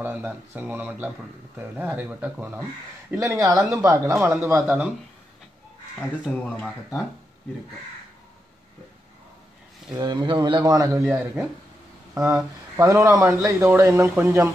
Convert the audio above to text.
அவ்வளவுதான். செங்கோணம் மட்டும் தேவையில்லை, அரைவட்ட கோணம். இல்லை நீங்கள் அளந்தும் பார்க்கலாம், அளந்து பார்த்தாலும் அது செங்கோணமாகத்தான் இருக்கும். இது மிகவும் இலகுவான கேள்வியாக இருக்குது. 11ஆம் ஆண்டில் இதோட இன்னும் கொஞ்சம்.